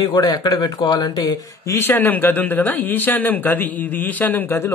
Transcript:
కూడా ఎక్కడ పెట్టుకోవాలంటే ఈశాన్యం గది ఉంది కదా, ఈశాన్యం గది, ఇది ఈశాన్యం గదిలో.